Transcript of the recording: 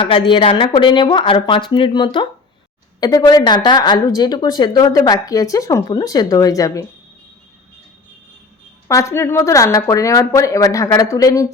ঢাকা দিয়ে রান্না করে নেব আরও 5 মিনিট মতো। এতে করে ডাঁটা আলু যেটুকু সেদ্ধ হতে বাকি আছে সম্পূর্ণ সেদ্ধ হয়ে যাবে। 5 মিনিট মতো রান্না করে নেওয়ার পর এবার ঢাকাটা তুলে নিচ্ছি।